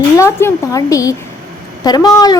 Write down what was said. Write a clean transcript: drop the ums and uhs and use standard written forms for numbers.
எல்லாத்தையும் தாண்டி பெருமாள்.